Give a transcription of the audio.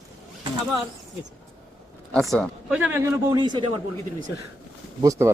আবার গেছে। আচ্ছা, ওই যে আমি একজনের বউ নিয়েছি, এটা আমার প্রকৃতির বিষয়। বুঝতে পারছি।